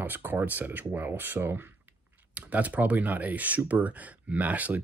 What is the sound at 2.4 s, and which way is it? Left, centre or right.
Speech, right.